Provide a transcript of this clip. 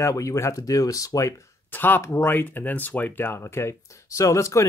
What you would have to do is swipe top right and then swipe down, okay? So let's go ahead.